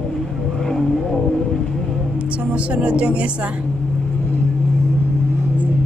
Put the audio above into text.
Sumusunod yung isa.